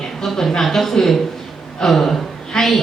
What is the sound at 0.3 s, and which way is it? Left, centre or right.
A woman's voice, centre.